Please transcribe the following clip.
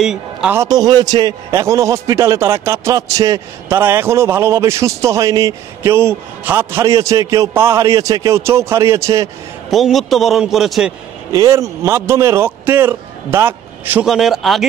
এই আহত হয়েছে, এখনও হসপিটালে তারা কাতরাচ্ছে, তারা এখনও ভালোভাবে সুস্থ হয়নি। কেউ হাত হারিয়েছে, কেউ পা হারিয়েছে, কেউ চোখ হারিয়েছে, পঙ্গুত্ব বরণ করেছে। এর মাধ্যমে রক্তের দাগ শুকানোর আগে।